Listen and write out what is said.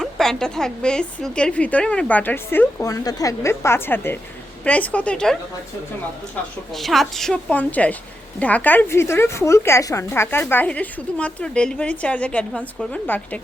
প্যান্টটা থাকবে সিল্কের ভিতরে, মানে বাটার সিল্ক। ওনাটা থাকবে 5 হাতের। প্রাইস কত এটার? 750। ঢাকার ভিতরে full cash on, ঢাকার বাইরে শুধুমাত্র delivery charge advance করবেন, বাকিটা।